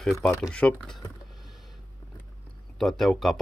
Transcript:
F48, toate au capac.